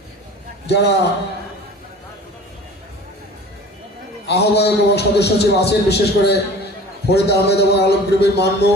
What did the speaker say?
যারা আহ্বায়ক এবং সদস্য সচিব আছেন, বিশেষ করে ফরিদ আহমেদ এবং আলম কবির মান্নু।